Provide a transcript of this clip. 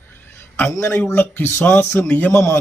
അങ്ങനെയുള്ള ഖിസാസ് നിയമമാ.